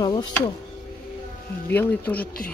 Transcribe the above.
Все. Белый тоже.